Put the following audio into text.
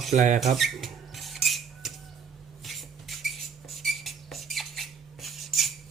แปลครับ